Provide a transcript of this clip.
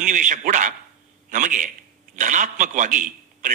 ಸನ್ನಿವೇಶ ಕೂಡ ನಮಗೆ ಧನಾತ್ಮಕವಾಗಿ.